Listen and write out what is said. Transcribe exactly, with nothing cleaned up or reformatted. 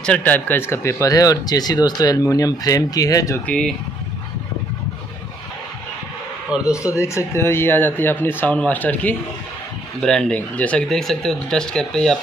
Type का इसका paper है और चेसी दोस्तों एल्युमिनियम फ्रेम की है जो कि। और दोस्तों देख सकते हो ये आ जाती है अपनी साउंड मास्टर की ब्रांडिंग। जैसा कि देख सकते हो डस्ट कैप पे ही आप।